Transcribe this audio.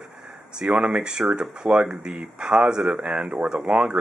So you want to make sure to plug the positive end, or the longer